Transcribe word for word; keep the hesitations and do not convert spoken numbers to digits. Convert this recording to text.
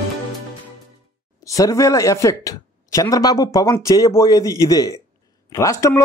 సర్వేల ఎఫెక్ట్, చంద్రబాబు పవన్ చేయబోయేది ఇదే. రాష్ట్రంలో.